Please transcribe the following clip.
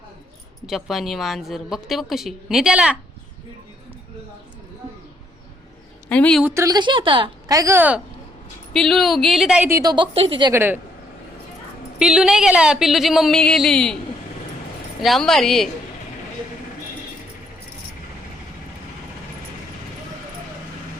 जपानी मांजर बघते बघ कशी ने त्याला. आणि मग ही उतरल कशी आता? काय ग पिल्लू गेली ताई ती, तो बघतोय तिच्याकडं. पिल्लू नाही गेला, पिल्लूची मम्मी गेली. जाम भारी आहे.